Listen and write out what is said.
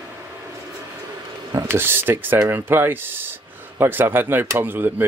That just sticks there in place. Like I said, I've had no problems with it